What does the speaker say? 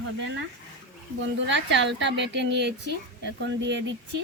হবে না। বন্ধুরা, চালটা বেটে নিয়েছি, এখন দিয়ে দিচ্ছি।